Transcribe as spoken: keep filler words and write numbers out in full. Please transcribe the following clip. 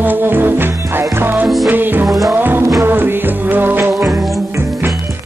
I can't stay no longer in Rome.